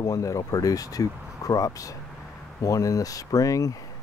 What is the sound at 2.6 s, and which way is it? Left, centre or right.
Speech, left.